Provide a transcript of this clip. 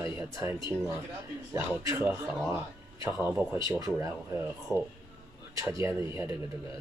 一些餐厅啊，然后车行啊，车行包括销售，然后还有后车间的一些这个。